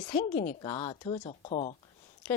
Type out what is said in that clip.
생기니까 더 좋고.